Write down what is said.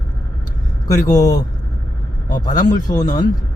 그리고 바닷물 수온은